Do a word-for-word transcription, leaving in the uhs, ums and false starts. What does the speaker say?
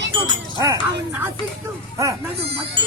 அவன் நாசிக்கும் நடு மத்திய.